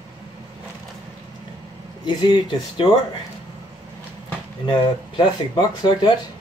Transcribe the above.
Easy to store in a plastic box like that.